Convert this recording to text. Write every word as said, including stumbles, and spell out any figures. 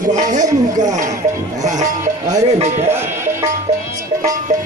है भूखा। अरे बेटा।